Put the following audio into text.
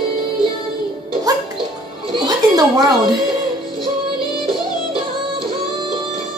Like, what in the world?